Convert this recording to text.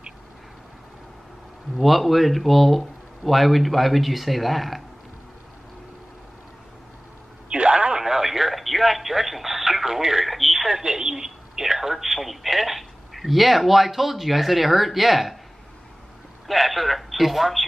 Why would you say that? Dude, I don't know. You're acting super weird. You said that it hurts when you piss? Yeah, well, I told you. I said it hurt, yeah. Yeah, so why don't you